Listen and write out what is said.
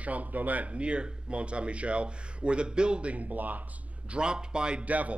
Champ-Dolent near Mont Saint-Michel were the building blocks dropped by devils.